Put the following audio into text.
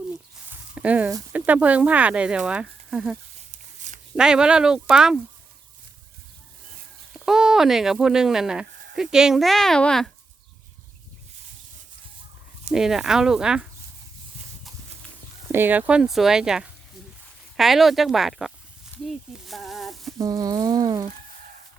เออ เป็นตะเพิงผ้าได้แต่ว่า ได้บ่ละลูกป้อม โอ้นี่กับผู้หนึงนั่นน่ะ คือเก่งแท้ว่ะนี่นะเอาลูกอ่ะ นี่ก็คนสวยจ้ะ ขายโลจักบาทก็ 20 บาท อืม